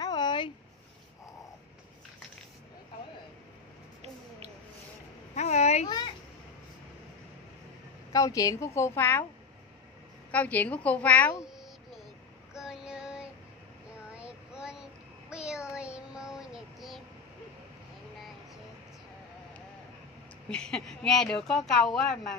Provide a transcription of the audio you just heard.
Pháo ơi. Pháo ơi. Câu chuyện của cô Pháo. Câu chuyện của cô Pháo. Nghe được có câu á mà.